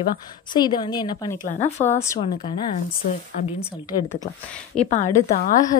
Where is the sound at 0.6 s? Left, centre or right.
Centre.